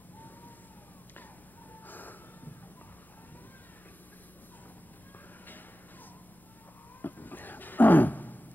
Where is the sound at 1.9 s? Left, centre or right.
Left.